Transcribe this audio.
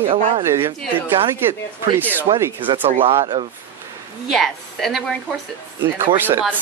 A lot. They've got to get pretty sweaty because that's a lot of... Yes, and they're wearing corsets. And corsets.